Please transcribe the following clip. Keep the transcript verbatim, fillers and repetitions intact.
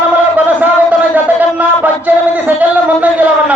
కొనసాగుతున్న జత కన్నా పద్దెనిమిది సెకండ్ల ముందంజలో ఉన్న.